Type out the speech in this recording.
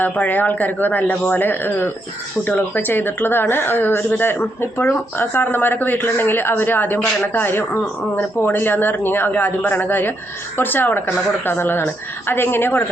പഴയ ആൾക്കാർക്ക് നല്ലപോലെ കുട്ടികൾക്കൊക്കെ ചെയ്തിട്ടുള്ളതാണ്. ഒരുവിധം ഇപ്പോഴും കാരണന്മാരൊക്കെ വീട്ടിലുണ്ടെങ്കിൽ അവർ ആദ്യം പറയുന്ന കാര്യം ഇങ്ങനെ പോണില്ല എന്ന് പറഞ്ഞാൽ അവർ ആദ്യം പറയുന്ന കാര്യം കുറച്ച് ആവണക്കെണ്ണ കൊടുക്കുക എന്നുള്ളതാണ്. അതെങ്ങനെയാണ് കൊടുക്കുക?